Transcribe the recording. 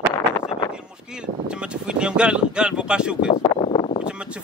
ديال المشكل تم تفويت لهم كاع البقع شوكات وتم.